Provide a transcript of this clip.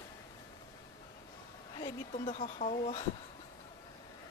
嘿，你懂得好好哦。